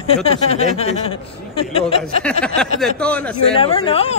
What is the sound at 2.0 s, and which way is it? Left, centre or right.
A man's voice, centre.